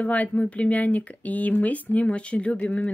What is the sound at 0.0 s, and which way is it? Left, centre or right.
Speech, left.